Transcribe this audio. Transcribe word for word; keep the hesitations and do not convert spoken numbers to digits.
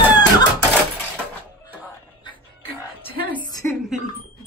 Dance to me.